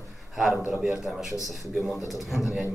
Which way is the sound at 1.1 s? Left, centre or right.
Centre.